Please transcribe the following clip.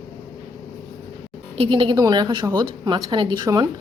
এই তিনটা কিন্তু মনে রাখা সহজ, মাঝখানে দৃশ্যমান।